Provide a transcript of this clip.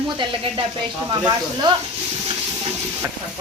తెల్లగడ్డ పేస్ట్ మా భాషలో.